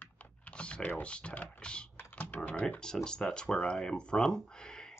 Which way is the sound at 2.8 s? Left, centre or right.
Centre.